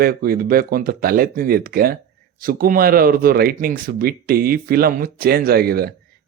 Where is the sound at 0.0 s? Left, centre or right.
Right.